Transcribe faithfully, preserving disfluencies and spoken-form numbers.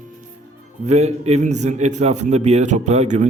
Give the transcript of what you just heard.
Ve evinizin etrafında bir yere toprağa gömün.